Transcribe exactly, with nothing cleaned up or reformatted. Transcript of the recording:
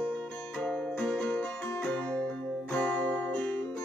(no speech)